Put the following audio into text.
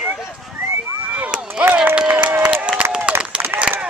Big time, big time. Yeah.